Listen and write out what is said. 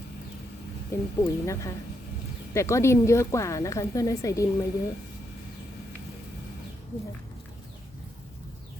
เป็นปุ๋ยนะคะ แต่ก็ดินเยอะกว่านะคะ เพื่อนได้ใส่ดินมาเยอะ นี่ค่ะ